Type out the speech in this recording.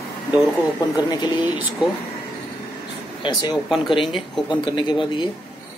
Door को open करने के लिए इसको ऐसे ओपन करेंगे। ओपन करने के बाद ये